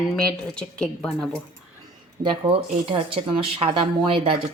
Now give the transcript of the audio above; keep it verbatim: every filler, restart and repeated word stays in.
Handmade হচ্ছে cake বানাবো। দেখো, এইটা হচ্ছে তোমার সাদা ময়দা।